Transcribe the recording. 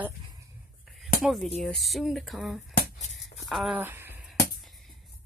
More videos soon to come.